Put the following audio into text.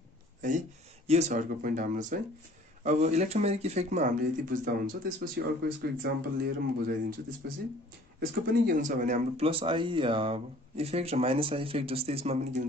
है। यो छ अर्को पोइन्ट हाम्रो चाहिँ। अब इलेक्ट्रोमेरिक इफेक्टमा हामीले यति बुझ्दा हुन्छ। त्यसपछि अर्को यसको इक्जाम्पल लिएर म बुझाइदिन्छु। त्यसपछि यसको पनि के हुन्छ भने हाम्रो plus I effect raw minus I effect जस्तै यसमा पनि के हुन्छ।